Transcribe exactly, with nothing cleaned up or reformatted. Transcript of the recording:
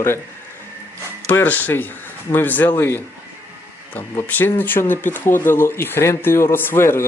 Перший ми взяли, там взагалі нічого не підходило, і хрен ти його розсверлив.